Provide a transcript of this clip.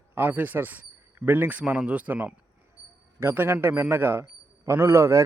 Officers buildings మనం చూస్తున్నాం. గతం కంటే మిన్నగా పనుల్లో వేగం.